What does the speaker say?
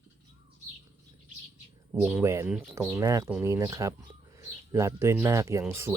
วงแหวนตรงนาคตรงนี้นะครับ รัดด้วยนาคอย่างสวย